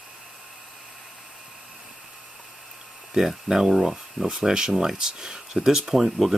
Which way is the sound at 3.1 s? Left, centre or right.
Centre.